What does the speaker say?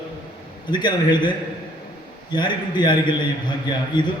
ಅದಕ್ಕೆ ನಾನು ಹೇಳಿದೆ, ಯಾರಿಗುಂಟು ಯಾರಿಗಿಲ್ಲ ಈ ಭಾಗ್ಯ ಇದು.